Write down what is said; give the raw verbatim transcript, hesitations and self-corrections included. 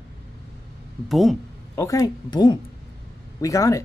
Boom. Okay, boom. We got it.